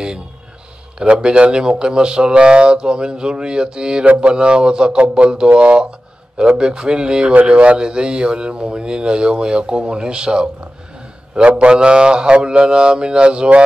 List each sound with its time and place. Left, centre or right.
0.9 s speech: centre
4.0 s speech: right